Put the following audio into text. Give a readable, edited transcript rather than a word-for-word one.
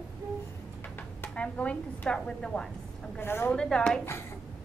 I'm going to start with the ones. I'm going to roll the dice.